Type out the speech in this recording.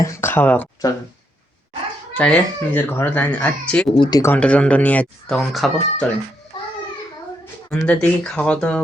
খাওয়া। চলেন চাইলে নিজের ঘরে আসছি, উঠে ঘন্টা টন্টা নিয়ে তখন খাবো। চলেন সন্ধ্যার দিকে খাওয়া দাওয়া।